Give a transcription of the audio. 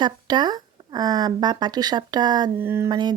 সাপটা বা পাটিসাপটা মানে।